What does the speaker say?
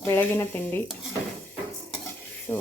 ಬೆಳಗಿನ ತಿಂಡಿ. ಸೊ.